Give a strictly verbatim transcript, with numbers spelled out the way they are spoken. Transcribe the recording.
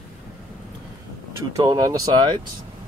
Two-tone on the sides.